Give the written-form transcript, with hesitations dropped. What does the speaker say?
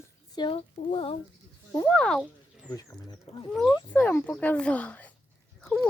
Все, вау. Вау! Ручками не тримай. Ну, лицем показалось.